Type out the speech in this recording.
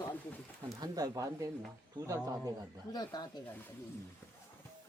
한 달 반 됐나? 2달 다 돼간다. 2달 다 돼간다.